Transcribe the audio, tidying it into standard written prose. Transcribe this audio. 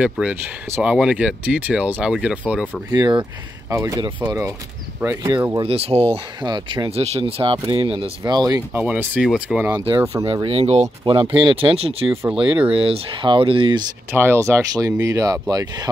Hipridge. So I want to get details. I would get a photo from here. I would get a photo right here where this whole transition is happening in this valley. I want to see what's going on there from every angle. What I'm paying attention to for later is how do these tiles actually meet up? Like,